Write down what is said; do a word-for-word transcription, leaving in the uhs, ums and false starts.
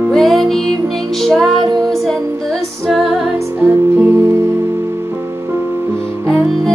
When evening shadows and the stars appear, and